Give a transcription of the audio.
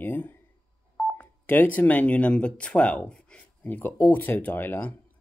Go to menu number 12 and you've got Autodialer.